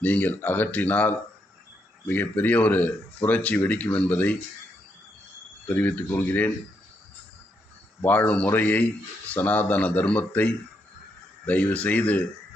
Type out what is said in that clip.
நீங்கள் அகற்றினால் மிகப்பெரிய ஒரு புரட்சி வெடிக்கும் என்பதை தெரிவித்துக் கொள்கிறேன். வாழும் முறையை, சனாதன தர்மத்தை தயவு செய்து.